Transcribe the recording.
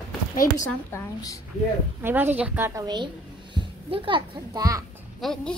Maybe sometimes. My brother just got away. Look at that. This